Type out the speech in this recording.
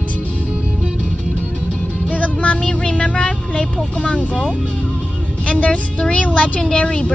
Because, Mommy, remember I play Pokemon Go? And there's 3 legendary birds.